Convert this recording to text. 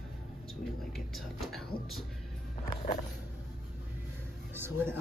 Do we like it tucked out? So without